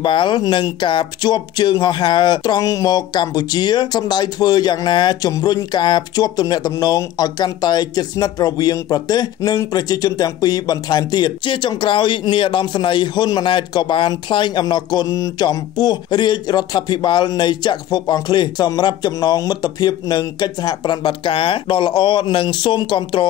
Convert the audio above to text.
បាលនិងការភ្ជាប់ជើងហោះហើរត្រង់មកកម្ពុជា សម្ដៅធ្វើយ៉ាងណាជំរុញការភ្ជាប់ទំនាក់ទំនងឲ្យកាន់តែជិតស្និទ្ធរវាងប្រទេសនិងប្រជាជនទាំងពីរបន្ថែមទៀត។ ជាចុងក្រោយ នាយឧត្តមសេនីយ៍ហ៊ុនម៉ាណែតក៏បានថ្លែងអំណរគុណចំពោះរាជរដ្ឋាភិបាលនៃចក្រភពអង់គ្លេសសម្រាប់ចំណងមិត្តភាពនិងកិច្ចសហប្រតិបត្តិការដ៏ល្អ និងសូមគាំទ្រ។